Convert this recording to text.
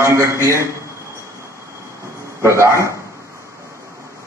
करती है, प्रदान।